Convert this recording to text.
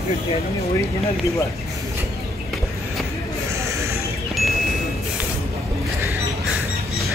Tell me original liver.